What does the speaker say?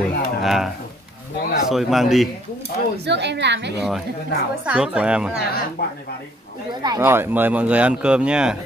À, xôi mang đi. Ruốc em làm đấy. Rồi, ruốc của em à. Rồi, mời mọi người ăn cơm nhá.